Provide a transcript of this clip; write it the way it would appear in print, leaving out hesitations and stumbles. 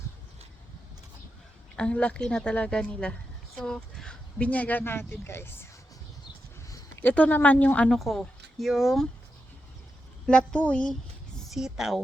Ang laki na talaga nila. So, binyagan natin, guys. Ito naman yung ano ko, yung latoy sitaw.